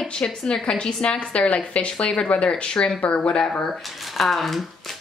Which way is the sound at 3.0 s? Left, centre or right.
Left.